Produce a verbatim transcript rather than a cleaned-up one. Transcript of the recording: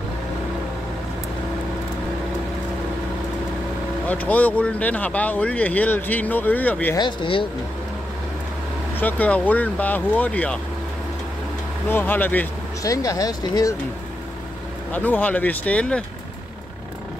Og trådrullen, den har bare olie hele tiden. Nu øger vi hastigheden. Så kører rullen bare hurtigere. Nu holder vi, sænker hastigheden. Og nu holder vi stille.